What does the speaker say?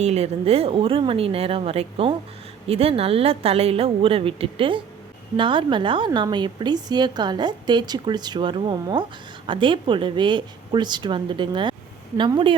மணியிலிருந்து 1 மணி நேரம் வரைக்கும் இதை நல்லா தலையில் ஊற விட்டுட்டு நார்மலாக நாம் எப்படி சீயக்காலை தேய்ச்சி குளிச்சுட்டு வருவோமோ அதே போலவே குளிச்சுட்டு வந்துடுங்க. நம்முடைய.